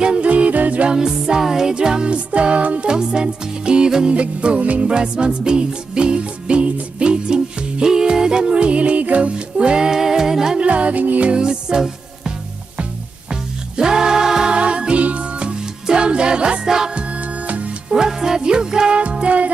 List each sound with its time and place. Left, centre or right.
0.2 s music: right
0.8 s music: centre; by 2.9 s right
2.9 s music: centre; by 4.9 s right
4.9 s music: right
10.6 s music: right
11.3 s music: right
13.7 s music: centre
14.5 s music: right
16.6 s music: centre
17.9 s music: centre
19.2 s music: right